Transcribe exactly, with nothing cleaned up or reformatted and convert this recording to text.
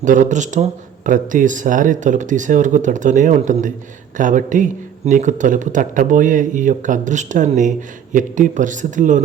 దురదృష్టం ప్రతిసారి తలుపు తీసే వరకు తడుతూనే ఉంటుంది. కాబట్టి నీకు తలుపు తట్టబోయే ఈ యొక్క అదృష్టాన్ని ఎట్టి పరిస్థితుల్లోనూ.